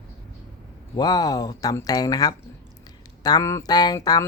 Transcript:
ว้าวตำแตงนะครับ ตำแตงตำ